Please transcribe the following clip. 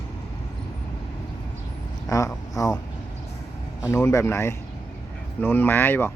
เอา อันนู้นแบบไหน นู้นไม้บ่